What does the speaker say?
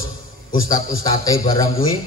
Ustad-ustate barang kuwi.